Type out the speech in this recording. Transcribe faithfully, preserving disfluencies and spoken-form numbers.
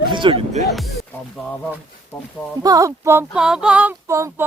이기적인데? 빰빠밤 빰빰 빰빰빰빰.